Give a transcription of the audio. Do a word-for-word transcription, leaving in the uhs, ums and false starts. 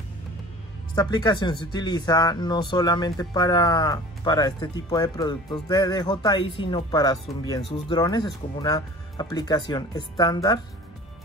Esta aplicación se utiliza no solamente para, para este tipo de productos de D J I, sino para también sus drones. Es como una aplicación estándar.